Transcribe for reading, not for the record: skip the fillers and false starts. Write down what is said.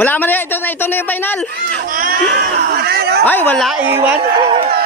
Wala man na, ito na yung final. Ay, wala, iwan.